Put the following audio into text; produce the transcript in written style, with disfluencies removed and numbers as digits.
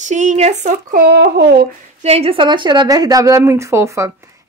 Notinha, socorro! Gente, essa notinha da BRW é muito fofa.